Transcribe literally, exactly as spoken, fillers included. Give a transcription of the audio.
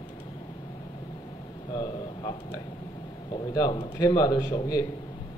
呃，好，来，我回到我们 Canva 的首页。